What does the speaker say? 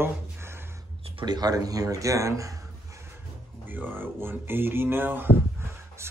It's pretty hot in here again. We are at 180 now.